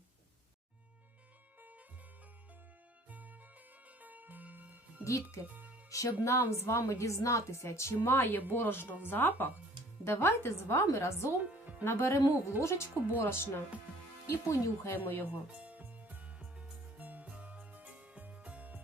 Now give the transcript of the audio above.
Дітки, щоб нам з вами дізнатися, чи має борошно запах, давайте з вами разом наберемо в ложечку борошна і понюхаємо його.